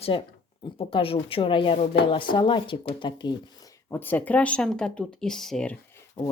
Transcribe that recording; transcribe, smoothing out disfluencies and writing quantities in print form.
Це покажу. Вчора я робила салатик отакий. Оце крашанка тут і сир.